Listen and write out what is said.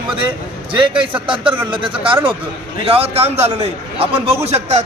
मध्ये जे काही सत्तांतर घडलं त्याचं कारण होतं की गावात काम झालं नाही. आपण बघू शकता.